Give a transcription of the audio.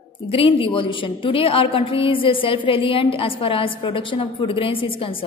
Green Revolution. Today our country is self-reliant as far as production of food grains is concerned.